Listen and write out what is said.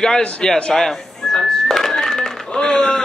Guys, yes, I am.